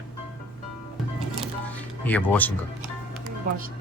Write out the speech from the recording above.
이게 무엇인가?